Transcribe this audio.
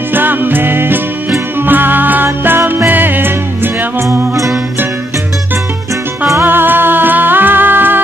Bésame, mátame de amor. Ah.